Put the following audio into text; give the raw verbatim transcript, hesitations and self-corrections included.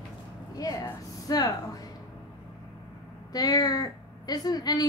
Yeah, so there isn't any.